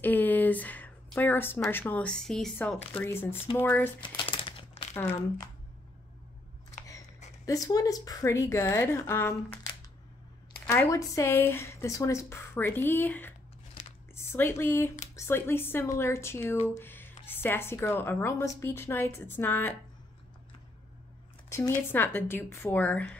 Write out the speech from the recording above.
Is Fire Roasted Marshmallow Sea Salt Breeze and S'mores. This one is pretty good. I would say this one is pretty slightly similar to Sassy Girl Aromas Beach Nights. It's not, to me, it's not the dupe for